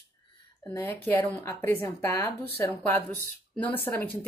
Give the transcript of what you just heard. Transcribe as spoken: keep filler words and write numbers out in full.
né, que eram apresentados, eram quadros não necessariamente.